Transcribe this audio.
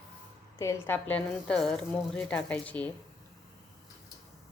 तेल तापल्यानंतर मोहरी टाकायची.